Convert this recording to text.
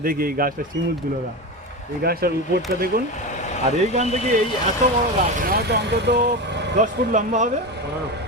দেখি এই গাছটা শিমুল তুলো গাছ, এই গাছটার উপরটা দেখুন। আর এইখান থেকে এই এত বড় গাছ, না হয়তো অন্তত 10 ফুট লম্বা হবে।